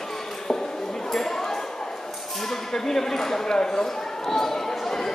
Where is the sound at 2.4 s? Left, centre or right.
Centre.